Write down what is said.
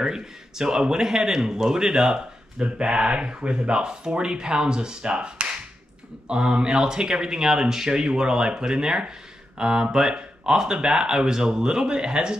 So I went ahead and loaded up the bag with about 40 pounds of stuff. And I'll take everything out and show you what all I put in there. But off the bat, I was a little bit hesitant.